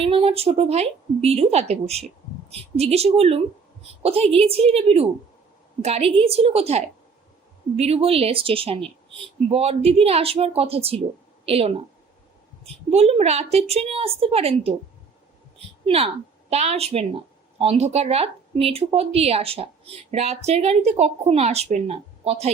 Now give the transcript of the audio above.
মামার ছোট ভাই বীরু তাতে বসে। জিজ্ঞাসা করলুম, কোথায় গিয়েছিলি রে বীরু? গাড়ি গিয়েছিল কোথায়? বীরু বললে, স্টেশনে। বড়দিদির আসবার কথা ছিল, এলো না। বললুম, রাতের ট্রেনে আসতে পারেন তো? না, তা আসবেন না, অন্ধকার রাত, মেঠো পথ দিয়ে আসা, রাত্রের গাড়িতে কখনো আসবেন না। কথা।